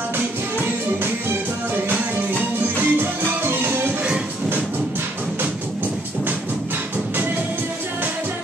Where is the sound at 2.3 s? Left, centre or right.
Right.